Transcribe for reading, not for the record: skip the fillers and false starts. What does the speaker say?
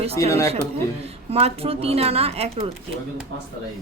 3 আনা 1 রত্তি। মাত্র 3 আনা 1 রত্তি।